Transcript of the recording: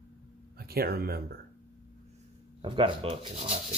I can't remember. I've got a book and I'll have to